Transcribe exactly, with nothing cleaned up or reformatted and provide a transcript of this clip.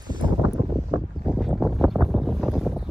(no speech)